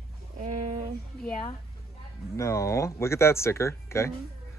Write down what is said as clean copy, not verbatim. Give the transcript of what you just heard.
Yeah. No. Look at that sticker, okay?